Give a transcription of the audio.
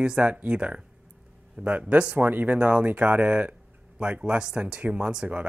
Use that either. But this one, even though I only got it like less than 2 months ago, I've